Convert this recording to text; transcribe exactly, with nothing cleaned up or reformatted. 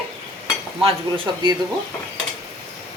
মাছগুলো সব দিয়ে দেবো।